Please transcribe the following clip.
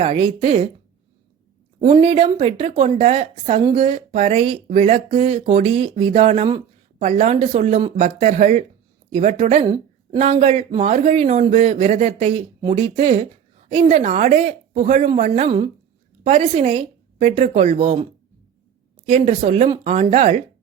அழைத்து, உன்னிடம் பெற்றுக்கொண்ட சங்கு, பறை, விளக்கு, கொடி, விதானம், பல்லாண்டு சொல்லும் பக்தர்கள் இவற்றுடன் நாங்கள் மார்கழி நோன்பு விரதத்தை முடித்து இந்த நாடே புகழும் வண்ணம் பரிசினை பெற்றுக்கொள்வோம் என்று சொல்லும் ஆண்டாள்.